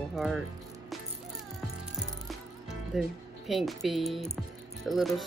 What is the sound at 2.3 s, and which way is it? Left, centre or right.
Music, centre.